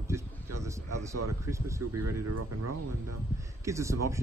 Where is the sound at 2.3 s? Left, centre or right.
Right.